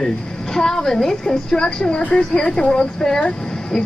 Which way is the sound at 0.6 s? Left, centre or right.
Centre.